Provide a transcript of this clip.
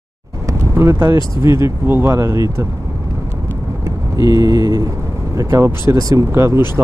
Aproveitar este vídeo que vou levar a Rita e acaba por ser assim um bocado nostálgico.